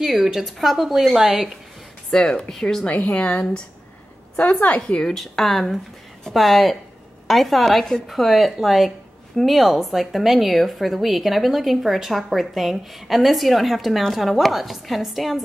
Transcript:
Huge. It's probably like, so here's my hand. So it's not huge, but I thought I could put like meals, like the menu for the week. And I've been looking for a chalkboard thing, and this you don't have to mount on a wall. It just kind of stands.